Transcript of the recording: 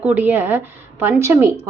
கூடிய பஞ்சமி.